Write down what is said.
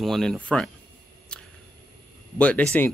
One in the front. But they seem